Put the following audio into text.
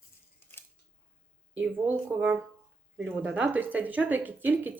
І Волкова Люда. Да? Тобто це дівчата, які тільки.